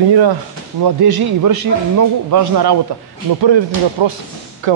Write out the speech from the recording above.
Тренира младежи и върши много важна работа. Но първият ми въпрос към